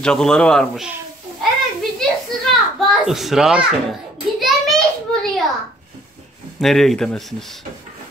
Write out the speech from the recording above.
Cadıları varmış. Evet, bizi sıra. Israr seni. Gidemeyiz buraya. Nereye gidemezsiniz?